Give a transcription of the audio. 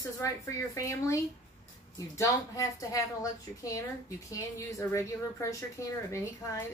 This is right for your family. You don't have to have an electric canner. You can use a regular pressure canner of any kind.